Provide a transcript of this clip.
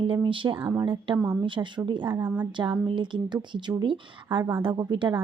মিলেমিশে আমার একটা মামি শাশুড়ি আর আমার যা মিলে কিন্তু খিচুড়ি আর বাঁধাকপিটা।